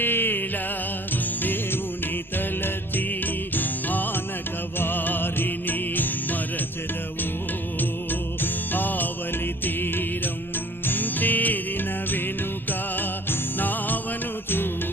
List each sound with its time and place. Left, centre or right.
0.0 s music: left
3.5 s music: left
8.4 s music: left
13.6 s music: left